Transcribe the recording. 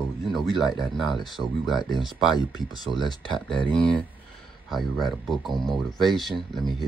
You know, we like that knowledge, so we like to inspire people. So let's tap that in. How you write a book on motivation. Let me hit.